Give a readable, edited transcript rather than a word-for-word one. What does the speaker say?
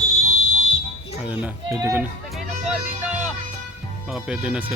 Ayun na, pwede ko na. Baka pwede na sila.